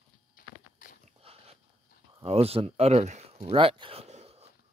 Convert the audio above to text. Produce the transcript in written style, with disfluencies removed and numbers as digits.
I was an utter wreck.